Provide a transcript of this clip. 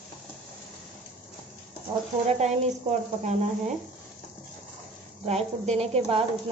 और थोड़ा टाइम इसको और पकाना है। ड्राई फ्रूट देने के बाद उतना।